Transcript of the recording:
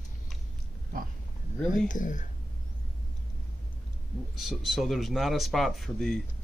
Oh, really? Right there. So there's not a spot for the.